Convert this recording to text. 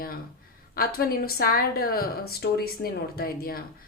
ಅಥವಾ ನೀನು ಸ್ಯಾಡ್ ಸ್ಟೋರೀಸ್ನೇ ನೋಡ್ತಾ ಇದೆಯಾ?